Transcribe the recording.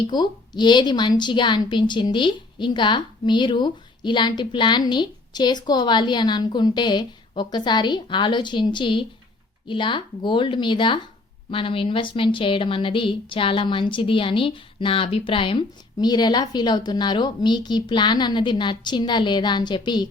మీకు ఏది మంచిగా అనిపించింది? ఇంకా మీరు ఇలాంటి ప్లాన్ని చేసుకోవాలి అని అనుకుంటే ఒక్కసారి ఆలోచించి ఇలా గోల్డ్ మీద మనం ఇన్వెస్ట్మెంట్ చేయడం అన్నది చాలా మంచిది అని నా అభిప్రాయం. మీరు ఎలా ఫీల్ అవుతున్నారో, మీకు ఈ ప్లాన్ అన్నది నచ్చిందా లేదా అని చెప్పి.